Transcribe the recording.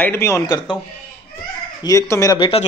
Light भी on करता हूँ। ये एक तो मेरा बेटा जो।